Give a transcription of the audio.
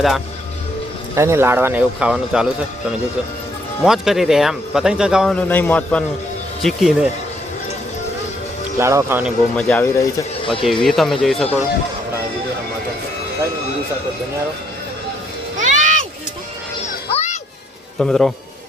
બધા કઈ નહીં, લાડવાને એવું ખાવાનું ચાલુ છે. તમે જોશો, મોજ કરી રહ્યા એમ. પતંગ ચગાવવાનું નહીં મોજ, પણ ચીકીને લાડવા ખાવાની બહુ મજા આવી રહી છે. બાકી વ્યૂ તમે જોઈ શકો છો આપણા વિડીયોના માધ્યમથી. કઈ નહીં, વિડીયો સાથે બન્યા રહો. તો મિત્રો.